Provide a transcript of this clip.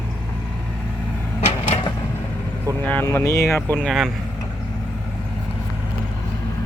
ผลงานวันนี้ครับผลงาน